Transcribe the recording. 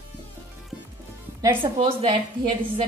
Let's suppose that here this is a